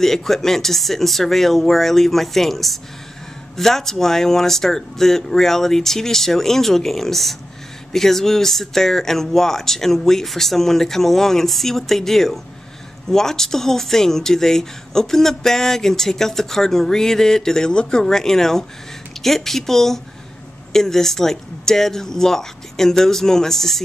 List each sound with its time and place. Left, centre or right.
0.0 s speech: centre